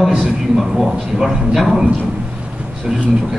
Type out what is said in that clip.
써주지 말고 제발 한 장으로만 좀 써주시면 좋겠습니다.